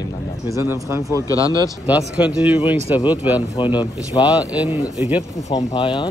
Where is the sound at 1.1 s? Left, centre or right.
Centre.